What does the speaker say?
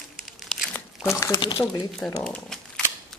Questo è tutto glitter.